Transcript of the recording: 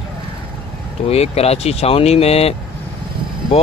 तो ये कराची छावनी में।